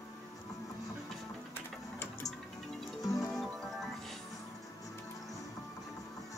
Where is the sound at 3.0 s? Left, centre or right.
Left.